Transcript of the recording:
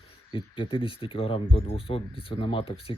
Від 50 кг до 200 від свиноматок всіх.